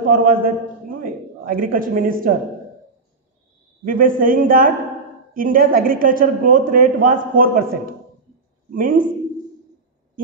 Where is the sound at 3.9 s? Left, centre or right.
Right.